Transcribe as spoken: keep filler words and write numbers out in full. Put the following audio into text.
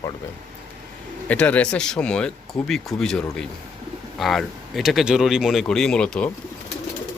পারবে। এটা রেসের সময় খুবই খুবই জরুরি, আর এটাকে জরুরি মনে করি মূলত।